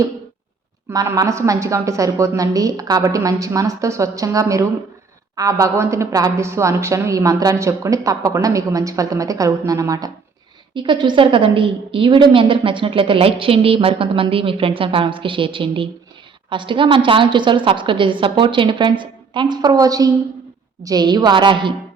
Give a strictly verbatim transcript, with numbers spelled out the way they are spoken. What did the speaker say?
మన మనసు మంచిగా ఉంటే సరిపోతుందండి. కాబట్టి మంచి మనసుతో స్వచ్ఛంగా మీరు ఆ భగవంతుని ప్రార్థిస్తూ అనుక్షణం ఈ మంత్రాన్ని చెప్పుకుంటే తప్పకుండా మీకు మంచి ఫలితం అయితే కలుగుతుందన్నమాట. ఇక చూశారు కదండి, ఈ వీడియో మీ అందరికి నచ్చినట్లయితే లైక్ చేయండి, మరికొంతమంది మీ ఫ్రెండ్స్ అండ్ ఫ్యామిలీస్కి షేర్ చేయండి. ఫస్ట్గా మన ఛానల్ చూసారు సబ్స్క్రైబ్ చేసి సపోర్ట్ చేయండి friends. Thanks for watching. జై వారాహి.